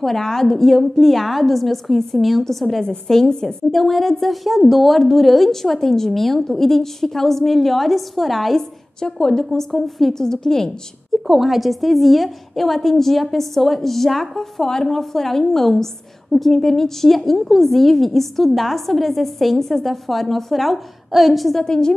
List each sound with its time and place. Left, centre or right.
0.0 s a woman's voice: centre
3.7 s a woman's voice: centre
8.5 s a woman's voice: centre
9.5 s a woman's voice: centre
11.2 s a woman's voice: centre
21.5 s a woman's voice: centre